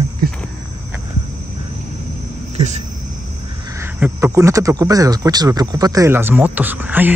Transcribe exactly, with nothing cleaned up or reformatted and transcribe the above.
¿Qué es? ¿Qué es? No te preocupes de los coches, güey. Preocúpate de las motos. Ay, ay.